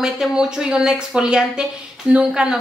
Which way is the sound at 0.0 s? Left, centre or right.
Centre.